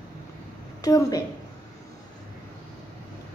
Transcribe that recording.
Trumpet.